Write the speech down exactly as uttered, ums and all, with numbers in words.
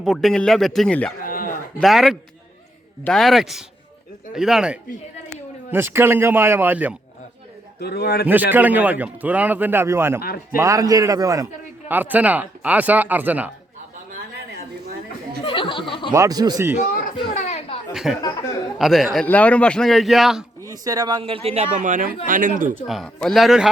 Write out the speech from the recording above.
പുട്ടിങ്ങില്ല, വെറ്റിങ്ങില്ല, direct direct. ഇതാണ് നിഷ്കളങ്കമായ ബാല്യം, നിഷ്കളങ്ക ഭാഗ്യം, തുറാണത്തിന്റെ അഭിമാനം, മാറഞ്ചേരിയുടെ അഭിമാനം. അർച്ചന, ആശ അർച്ചന. What's you see? അതെ, എല്ലാവരും ഭക്ഷണം കഴിക്കുക. ഈശ്വരമംഗലത്തിന്റെ അപമാനം അനന്തു. ആ, എല്ലാവരും ഒരു.